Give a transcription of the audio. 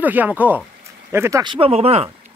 기가 막혀. 이렇게 딱 씹어 먹으면.